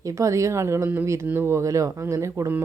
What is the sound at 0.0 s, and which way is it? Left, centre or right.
Speech, right.